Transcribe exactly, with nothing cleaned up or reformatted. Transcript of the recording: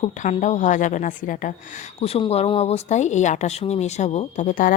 খুব ঠান্ডাও হওয়া যাবে না শিরাটা। কুসুম গরম অবস্থায় এই আটার সঙ্গে মেশাবো। তবে তার